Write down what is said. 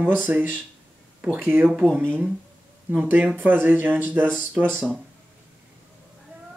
Vocês, porque eu, por mim, não tenho o que fazer diante dessa situação.